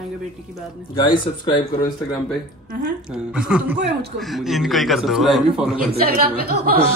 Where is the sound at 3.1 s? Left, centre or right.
Centre.